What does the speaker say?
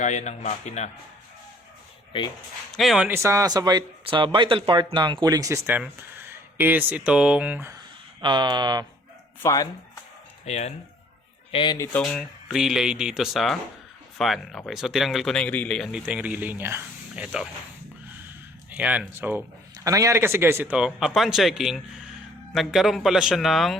Ng makina. Okay. Ngayon, isa sa vital part ng cooling system is itong fan. Ayan. And itong relay dito sa fan. Okay, so tinanggal ko na yung relay. Andito yung relay niya. Ito. Ayan. So, anong nangyari kasi guys ito, upon checking, nagkaroon pala siya ng